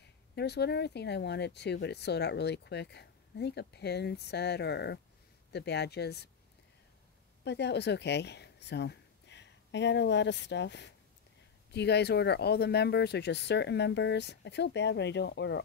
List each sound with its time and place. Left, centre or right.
0.0 s speech: left
7.4 s speech: left